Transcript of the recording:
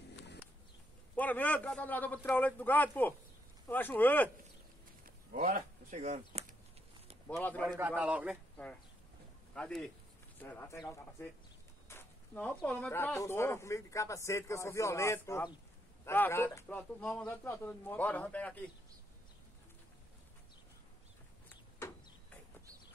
Bora, nego, gata trator pra tirar o leite do gado, pô. Vai chover. Bora, tô chegando. Bora lá tirar o leite do gado. Logo, né? É. Cadê? Sei lá, pegar o capacete. Não, pô, não é trator. Só comigo de capacete, que eu sou violento. Trator, não, mas é trator de moto. Bora, vamos pegar aqui.